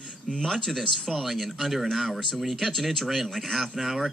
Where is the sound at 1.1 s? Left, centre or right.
Centre.